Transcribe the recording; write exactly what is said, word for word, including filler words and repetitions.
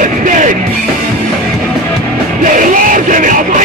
Mistake! Yıllarca.